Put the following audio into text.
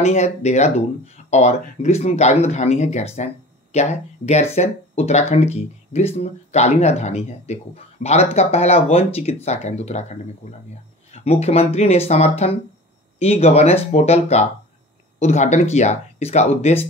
है देहरादून और ग्रीष्मकालीन राजधानी है गैरसैंण। क्या है? गैरसैंण उत्तराखंड की ग्रीष्मकालीन राजधानी है। देखो, भारत का पहला वन चिकित्सा केंद्र उत्तराखंड में खोला गया। मुख्यमंत्री ने समर्थन e governance portal का उद्घाटन किया। इसका उद्देश्य।